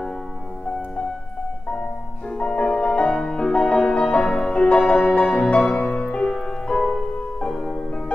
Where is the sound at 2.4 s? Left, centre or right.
Centre.